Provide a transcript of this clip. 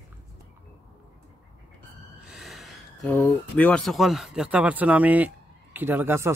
তো ভিউয়ার্স সকল দেখতা পারছইন আমি কিরার গাছ।